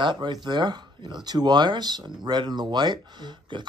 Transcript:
That right there, you know, the two wires and red and the white. Got